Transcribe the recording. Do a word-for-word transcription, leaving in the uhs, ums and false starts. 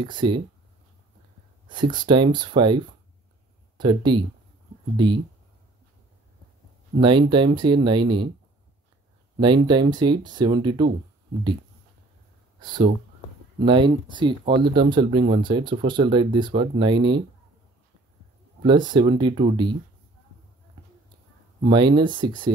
six a, six times five, thirty d, nine times a, nine a, nine times eight, seventy-two d. So nine, see all the terms I'll bring one side. So first I'll write this part, nine a plus seventy-two d minus six a.